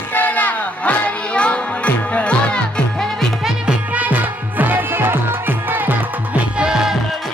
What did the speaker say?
Hari Om Vitthala. Vitthal Vitthal Vitthala, Hari Om Vitthala. Vitthal.